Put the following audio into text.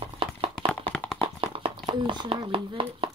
Ooh, should I leave it?